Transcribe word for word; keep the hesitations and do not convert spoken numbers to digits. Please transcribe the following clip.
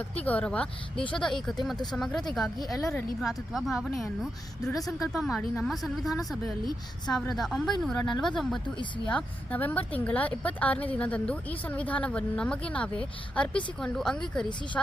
ವ್ಯಕ್ತಿ ಗೌರವ, ದೇಶದ ಏಕತೆ ಮತ್ತು ಸಮಗ್ರತೆಗಾಗಿ ಎಲ್ಲರಲ್ಲಿ ಭ್ರಾತೃತ್ವ ಭಾವನೆಯನ್ನು ದೃಢ ಸಂಕಲ್ಪ ಮಾಡಿ ನಮ್ಮ ಸಂವಿಧಾನ ಸಭೆಯಲ್ಲಿ ಸಾವಿರದ ಒಂಬೈನೂರ ನಲವತ್ತೊಂಬತ್ತು ಇಸ್ವಿಯ ನವೆಂಬರ್ ತಿಂಗಳ ಇಪ್ಪತ್ತಾರನೇ ದಿನದಂದು ಈ ಸಂವಿಧಾನವನ್ನು ನಮಗೆ ನಾವೇ ಅರ್ಪಿಸಿಕೊಂಡು ಅಂಗೀಕರಿಸಿ.